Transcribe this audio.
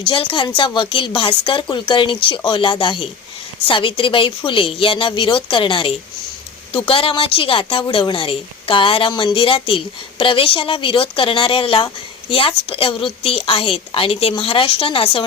अफजल खानचा वकील भास्कर कुलकर्णीची औलाद आहे. सावित्रीबाई फुले यांना विरोध करणारे, तुकारामाची गाथा बुडवणारे, काळाराम मंदिरातील प्रवेशाला विरोध करणाऱ्याला याच प्रवृत्ती आहेत आणि ते महाराष्ट्र नासवण्याचे.